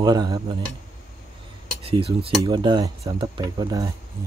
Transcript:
ก็ได้ครับตัวนี้ 404 ก็ได้3/8ก็ได้